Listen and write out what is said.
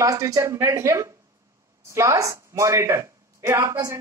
Class teacher made him class monitor. ये आपका।